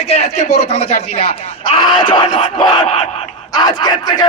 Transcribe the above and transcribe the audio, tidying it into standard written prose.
আজকে বড় থানা ছাড়ছি না, আজ অন স্পট, আজকের থেকে।